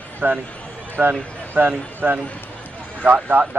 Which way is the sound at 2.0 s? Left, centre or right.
Right.